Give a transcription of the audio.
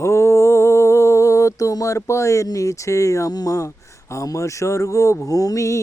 ও তোমার পায়ের নিচে আম্মা আমার স্বর্গভূমি।